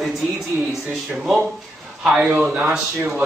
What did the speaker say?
的弟弟是什么？还有那是我。